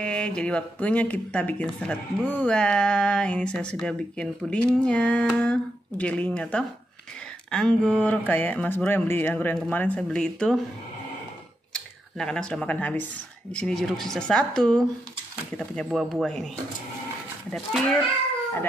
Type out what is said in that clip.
Jadi waktunya kita bikin salad buah. Ini saya sudah bikin pudingnya, jelinya toh. Anggur, kayak Mas Bro yang beli anggur yang kemarin saya beli itu. Anak-anak sudah makan habis. Di sini jeruk sisa satu. Kita punya buah-buah ini. Ada pir, ada.